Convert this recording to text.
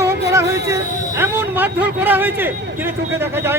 করা হয়েছে, এমন মারধর করা হয়েছে যেটা চোখে দেখা যায়।